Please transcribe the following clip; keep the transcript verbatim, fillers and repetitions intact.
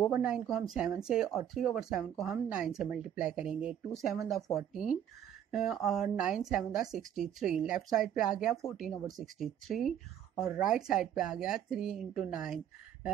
Over nine को हम seven से और three over seven को हम नाइन से मल्टीप्लाई करेंगे। To seven the fourteen और nine seven the sixty three. Left side पे आ गया fourteen over sixty three और राइट साइड पे आ गया three into nine.